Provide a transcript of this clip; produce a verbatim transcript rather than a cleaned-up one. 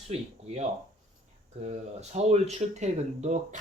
수 있고요. 그 서울 출퇴근도.